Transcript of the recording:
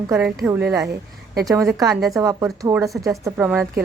करायला ठेवलेला आहे. याच्यामध्ये कांद्याचा वापर थोडासा जास्त प्रमाणात केला.